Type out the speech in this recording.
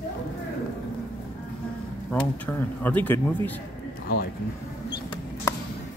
Wrong Turn. Are they good movies? I like them.